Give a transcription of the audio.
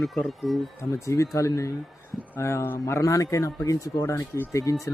కొరకు తమ జీవితాలని మరణానికైనా అప్పగించుకోవడానికి తెగించిన.